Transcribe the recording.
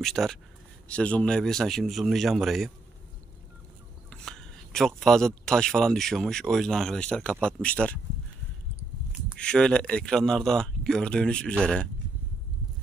Size zoomlayabilirsem şimdi zoomlayacağım burayı. Çok fazla taş falan düşüyormuş. O yüzden arkadaşlar kapatmışlar. Şöyle ekranlarda gördüğünüz üzere.